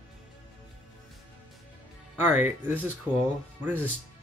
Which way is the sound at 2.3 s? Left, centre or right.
Centre.